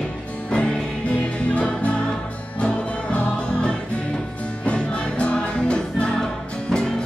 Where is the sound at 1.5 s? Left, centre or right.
Left.